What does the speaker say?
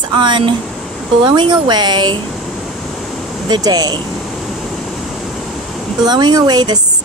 On blowing away the day, blowing away the